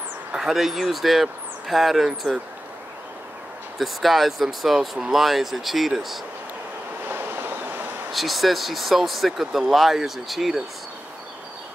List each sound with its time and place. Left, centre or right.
0.4 s speech: centre
3.7 s speech: centre
7.1 s a sound: right
8.1 s speech: centre